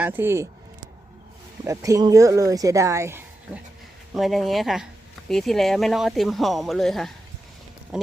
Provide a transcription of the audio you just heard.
ที่ แบบทิ้งเยอะเลยเสียดาย เหมือนอย่างเงี้ยค่ะ ปีที่แล้วแม่น้องไอติมห่อหมดเลยค่ะ อัน